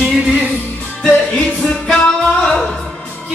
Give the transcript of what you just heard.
ていつかは。